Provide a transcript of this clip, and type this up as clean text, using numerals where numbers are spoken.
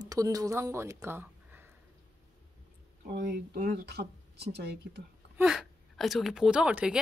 돈 주고 산 거니까. 어이, 너네도 다 진짜 애기다. 아니, 저기 보정을 되게.